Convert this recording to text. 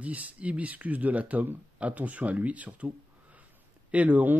10, Hibiscus de l'Atome, attention à lui surtout. Et le